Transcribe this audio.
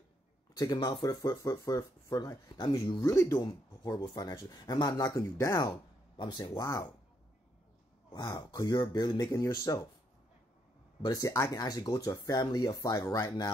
Take them out for like, that means you're really doing horrible financially. I'm not knocking you down. I'm saying, wow, because you're barely making yourself. But I say I can actually go to a family of five right now.